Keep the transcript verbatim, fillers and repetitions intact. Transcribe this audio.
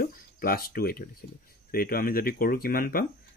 Plus two এইটো লিখিলোঁ। চ' এইটো আমি যদি কৰোঁ কিমান পাম?